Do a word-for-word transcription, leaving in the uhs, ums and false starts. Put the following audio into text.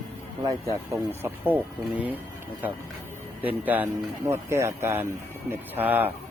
ไล่จากตรงสะโพกตรงนี้นะครับ เป็นการนวดแก้อาการเหน็บชา